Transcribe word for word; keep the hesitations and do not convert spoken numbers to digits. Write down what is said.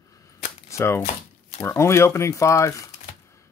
So we're only opening five.